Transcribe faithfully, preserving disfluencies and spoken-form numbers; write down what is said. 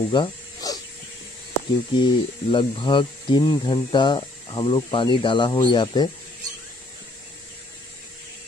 होगा, क्योंकि लगभग तीन घंटा हम लोग पानी डाला हो यहाँ पे।